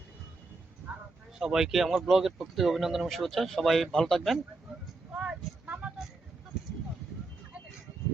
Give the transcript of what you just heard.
সবাইকে আমার ব্লগের পক্ষ থেকে অভিনন্দন এবং শুভেচ্ছা। সবাই ভালো থাকবেন।